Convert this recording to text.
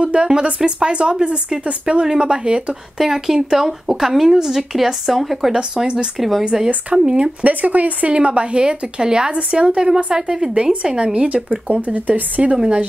Uma das principais obras escritas pelo Lima Barreto. Tenho aqui então o Caminhos de Criação, Recordações do Escrivão Isaías Caminha. Desde que eu conheci Lima Barreto, que aliás esse ano teve uma certa evidência aí na mídia por conta de ter sido homenageado